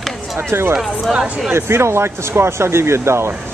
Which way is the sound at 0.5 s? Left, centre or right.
Right.